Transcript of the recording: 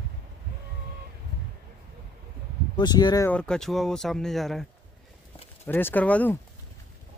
वो शेर है और कछुआ वो सामने जा रहा है। रेस करवा दूं?